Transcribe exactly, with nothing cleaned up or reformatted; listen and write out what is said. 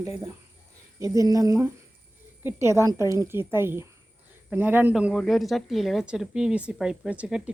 ഇത് ഇതിൽ നിന്ന് കിട്ടിയതാണ് കേട്ടോ എനിക്ക് ഈ തൈ. അപ്പം ഞാൻ രണ്ടും കൂടി ഒരു ചട്ടിയിൽ വെച്ചൊരു P V C pipe വെച്ച് കെട്ടി.